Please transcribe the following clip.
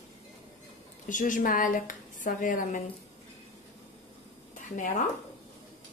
جوج معالق صغيرة من تحميره.